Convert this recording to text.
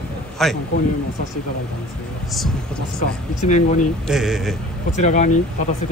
はい、購入もさせていただいたんですけど、そういうことですね。まさか1年後にこちら側に立たせて。